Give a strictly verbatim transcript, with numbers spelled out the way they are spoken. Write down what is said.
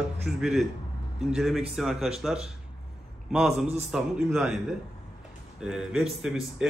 üç yüz biri incelemek isteyen arkadaşlar, mağazamız İstanbul Ümraniye'de. Ee, web sitemiz.